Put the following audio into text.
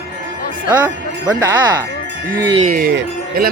ಹಾಂ, ಬಂದ ಈ ಎಲ್ಲ.